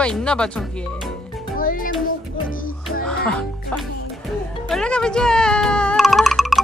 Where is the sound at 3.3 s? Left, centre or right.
Centre.